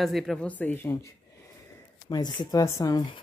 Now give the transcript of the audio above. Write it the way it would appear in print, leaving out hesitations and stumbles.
Trazer pra vocês, gente. Mas a situação.